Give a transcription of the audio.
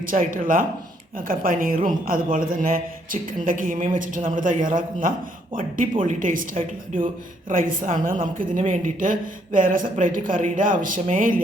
ആയിട്ടുള്ള പനീറും അതുപോലെ തന്നെ ചിക്കന്റെ കീമയും വെച്ചിട്ട് നമ്മൾ തയ്യാറാക്കുന്ന അടിപൊളി ടേസ്റ്റായിട്ടുള്ളൊരു റൈസാണ്. നമുക്കിതിന് വേണ്ടിയിട്ട് വേറെ സെപ്പറേറ്റ് കറിയുടെ ആവശ്യമേ ഇല്ല.